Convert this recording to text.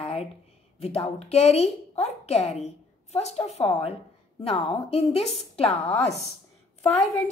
Add without carry or carry. First of all, now in this class 5 and